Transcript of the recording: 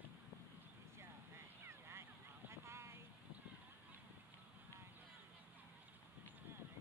微笑，哎，起来，好，拍拍，拍，没事。